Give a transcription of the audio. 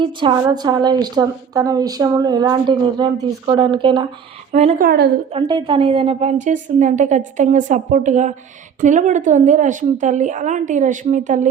చాలా చాలా ఇష్టం. తన విషయంలో ఎలాంటి నిర్ణయం తీసుకోవడానికైనా వెనకాడదు. అంటే తను ఏదైనా పని చేస్తుంది అంటే ఖచ్చితంగా సపోర్ట్గా నిలబడుతుంది రష్మి తల్లి. అలాంటి రష్మి తల్లి.